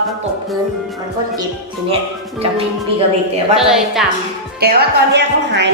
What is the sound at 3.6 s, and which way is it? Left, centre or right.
Speech, centre.